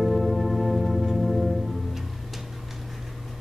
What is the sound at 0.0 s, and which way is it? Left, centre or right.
Music, centre.